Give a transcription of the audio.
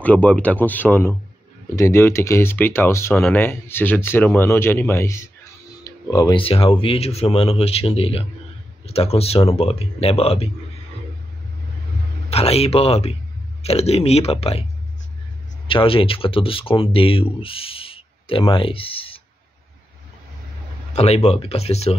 Porque o Bob tá com sono, entendeu? E tem que respeitar o sono, né? Seja de ser humano ou de animais. Ó, vou encerrar o vídeo filmando o rostinho dele, ó. Ele tá com sono, Bob. Né, Bob? Fala aí, Bob. Quero dormir, papai. Tchau, gente. Fica todos com Deus. Até mais. Fala aí, Bob, pras pessoas.